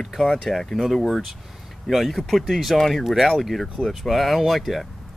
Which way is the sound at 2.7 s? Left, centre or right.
Centre.